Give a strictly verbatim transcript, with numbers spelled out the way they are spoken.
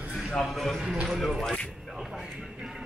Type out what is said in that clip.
差不多就完。